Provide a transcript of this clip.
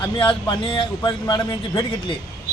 आम्ही आज माननीय उपायुक्त मॅडम यांची भेट घेतली.